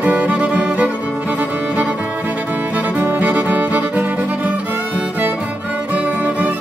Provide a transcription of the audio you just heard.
(no speech)